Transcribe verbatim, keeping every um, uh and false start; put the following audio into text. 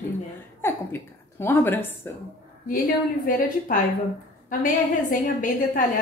É complicado. Um abração. Lilian Oliveira de Paiva. Amei a resenha bem detalhada.